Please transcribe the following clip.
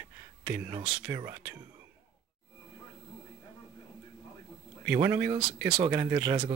de Nosferatu. Y bueno amigos, eso a grandes rasgos.